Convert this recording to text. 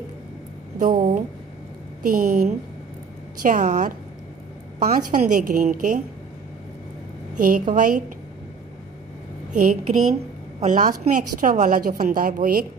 2 3 4 5 फंदे ग्रीन के, एक वाइट, एक ग्रीन और लास्ट में एक्स्ट्रा वाला जो फंदा है वो एक।